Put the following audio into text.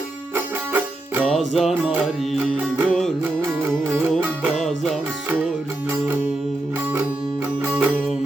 Bazen arıyorum, bazen soruyorum.